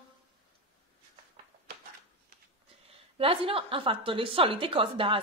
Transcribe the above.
L'asino ha fatto le solite cose da